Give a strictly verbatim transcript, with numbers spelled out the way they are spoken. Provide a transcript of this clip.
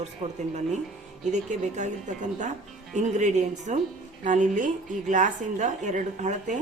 ತೋರಿಸ್ಕೊಡ್ತೀನಿ ಬನ್ನಿ. ಇದಕ್ಕೆ ಬೇಕಾಗಿರ್ತಕ್ಕಂಥ ಇಂಗ್ರೀಡಿಯೆಂಟ್ಸು, ನಾನಿಲ್ಲಿ ಈ ಗ್ಲಾಸಿಂದ ಎರಡು ಅಳತೆ.